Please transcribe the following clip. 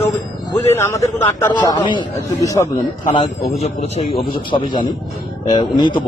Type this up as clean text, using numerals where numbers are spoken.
বুঝলেন, আমাদের কোনো 8টার আচ্ছা, আমি একটু বিষয় জানি, থানায় অভিযোগ করেছে, এই অভিযোগ সবই জানি। উনি তো।